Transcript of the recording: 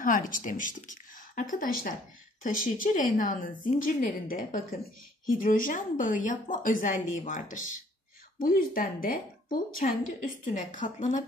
Hariç demiştik. Arkadaşlar, taşıyıcı RNA'nın zincirlerinde bakın hidrojen bağı yapma özelliği vardır. Bu yüzden de bu kendi üstüne katlanabilir.